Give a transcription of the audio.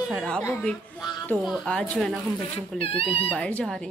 ख़राब हो गई। तो आज जो है ना हम बच्चों को लेके कहीं बाहर जा रहे हैं।